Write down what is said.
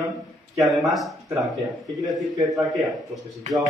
Que además traquea. ¿Qué quiere decir que traquea? Pues que si yo hago